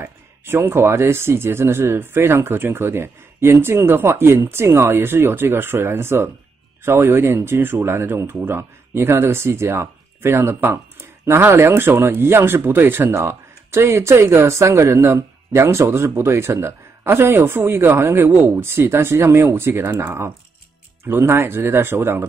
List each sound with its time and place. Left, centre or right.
0.5 s speech: right